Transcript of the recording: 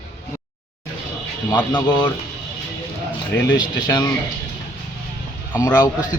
Madhnagar railway station আমরা উপস্থিত।